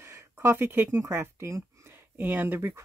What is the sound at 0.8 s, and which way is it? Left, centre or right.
Speech, right.